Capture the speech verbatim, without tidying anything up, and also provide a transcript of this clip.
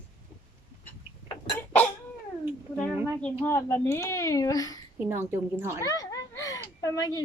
ผู้ใดมากินฮอดบัดนี้ พี่น้องจมกินหอด ไปมากิน